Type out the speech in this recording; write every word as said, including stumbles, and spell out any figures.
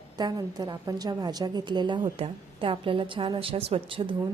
त्यानंतर आपण ज्या भाज्या घेतलेल्या होत्या त्या आपल्याला छान अशा स्वच्छ धुवून.